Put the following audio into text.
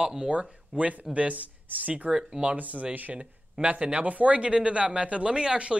More with this secret monetization method. Now, before I get into that method, let me actually